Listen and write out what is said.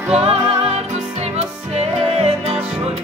Acordo sem você na solidão.